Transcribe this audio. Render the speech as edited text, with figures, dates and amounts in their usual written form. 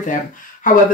Them. However,